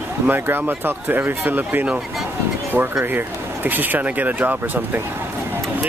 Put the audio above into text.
My grandma talked to every Filipino worker here. I think she's trying to get a job or something.